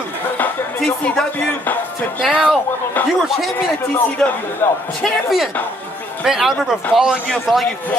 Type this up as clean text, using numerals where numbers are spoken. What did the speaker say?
TCW to now, you were champion at TCW. Champion! Man, I remember following you and following you.